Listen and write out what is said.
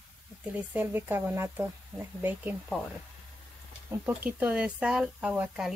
Utilicé el bicarbonato, baking powder. Un poquito de sal, agua caliente.